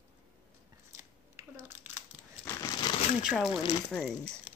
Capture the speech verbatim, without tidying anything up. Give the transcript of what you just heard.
Hold up. Let me try one of these things.